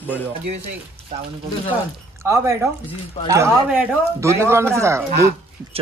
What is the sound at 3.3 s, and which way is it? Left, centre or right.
Speech, centre.